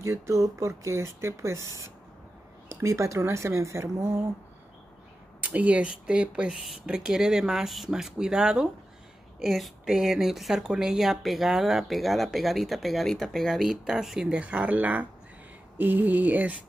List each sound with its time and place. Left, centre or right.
0.0 s speech: right
4.0 s speech: right
5.4 s speech: right
6.5 s speech: centre; by 15.0 s right
15.8 s a sound: right